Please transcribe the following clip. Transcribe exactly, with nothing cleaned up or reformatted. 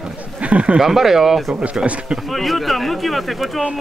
頑張れよ。頑張るしかないですか。言うたら向きは手こ町。